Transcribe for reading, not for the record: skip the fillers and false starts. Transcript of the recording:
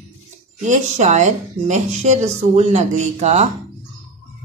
ये शायर महशर रसूल नगरी का।